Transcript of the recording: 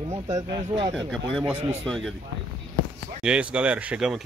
Montar ele pra zoar. É, daqui a pouco ele mostra o Mustang ali. E é isso, galera. Chegamos aqui.